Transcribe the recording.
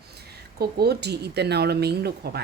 Coco diethanolamine လို့ခေါ်ပါ။